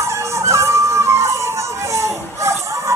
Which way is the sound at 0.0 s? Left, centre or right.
Right.